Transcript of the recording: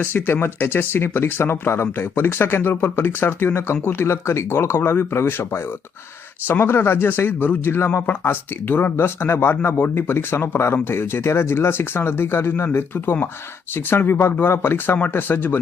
SSC તેમજ એચએસસીની પરીક્ષાનો પ્રારંભ થયો. પરીક્ષા કેન્દ્રો પર પરીક્ષાર્થીઓને કંકુ તિલક કરી ગોળ ખવડાવી પ્રવેશ અપાયો હતો. સમગ્ર રાજ્ય સહિત ભરૂચ જિલ્લામાં પણ આજથી ધોરણ 10 અને 12ના બોર્ડની પરીક્ષાનો પ્રારંભ થયો છે, ત્યારે જિલ્લા શિક્ષણ અધિકારીના નેતૃત્વમાં શિક્ષણ વિભાગ દ્વારા પરીક્ષા માટે સજ્જ બની.